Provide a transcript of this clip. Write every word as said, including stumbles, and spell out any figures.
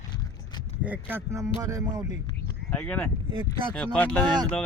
एकाच नंबर आहे माऊली. आहे का नाही? एकाच हे पाटला नंबर. दोघ.